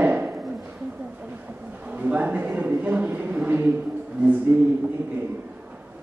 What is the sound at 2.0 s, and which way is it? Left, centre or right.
Speech, right.